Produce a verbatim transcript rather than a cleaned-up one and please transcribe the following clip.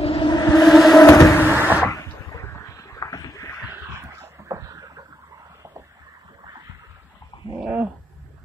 Yeah.